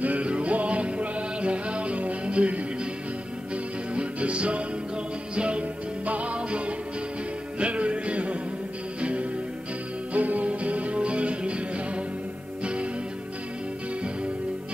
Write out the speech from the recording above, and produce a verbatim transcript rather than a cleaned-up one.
Let her walk right out on me. And when the sun comes up tomorrow, let her in. Oh, let her in.